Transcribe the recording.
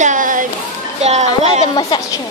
I like the massage chair.